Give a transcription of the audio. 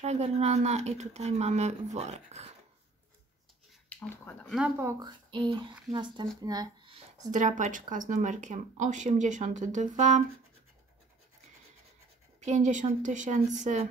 Guerlaina i tutaj mamy worek. Odkładam na bok i następne zdrapeczka z numerkiem 82. 50 tysięcy.